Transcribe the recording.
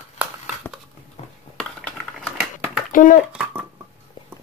Do not.